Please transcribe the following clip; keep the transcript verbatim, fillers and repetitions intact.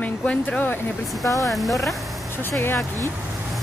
Me encuentro en el Principado de Andorra. Yo llegué aquí.